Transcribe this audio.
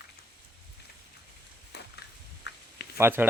પાછળ.